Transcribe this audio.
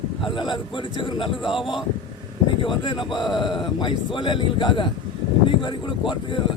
அதனால் அது கூடிய சீக்கிரம் நல்லது ஆகும். இன்றைக்கி வந்து நம்ம மைன்ஸ் தொழிலாளிகளுக்காக இன்றைக்கி வரைக்கும் கூட கோர்ட்டுக்கு.